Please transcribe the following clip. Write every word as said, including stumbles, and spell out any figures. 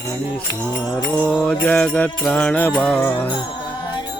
ಸ್ಮರೋ ಜಗತ್ರಾಣ.